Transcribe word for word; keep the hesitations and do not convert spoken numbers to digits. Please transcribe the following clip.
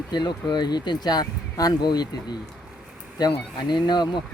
ते लोक ही त्यांच्या अनुभव येते ती त्यामुळे आणि न मग.